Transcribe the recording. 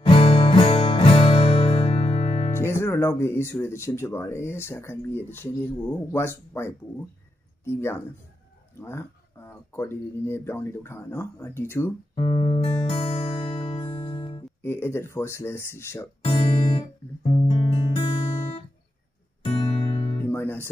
ကျေးဇူးတော်လောက်ပြီဆိုတဲ့သီချင်းဖြစ်ပါတယ်။ ဆရာခိုင်ပြီးရဲ့သီချင်းလေးကို West White ဘူးတီးပြမယ်နော်။ ကော်ဒီလေးနဲ့ပြောင်းလေးလုပ်ထားနော်။ D2 A added 4 slash C sharp B minor.